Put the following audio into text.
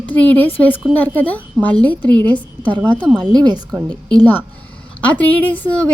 3 days వేసుకున్నారు కదా, మళ్ళీ 3 డేస్ తర్వాత మళ్ళీ వేసుకోండి. ఇలా ఆ 3 డేస్.